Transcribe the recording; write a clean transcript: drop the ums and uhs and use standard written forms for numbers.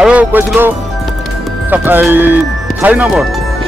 আৰু কৈছিলোঁ এই 4 নম্বৰ।